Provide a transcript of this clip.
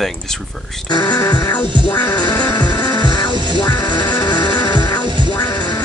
Thing, just reversed.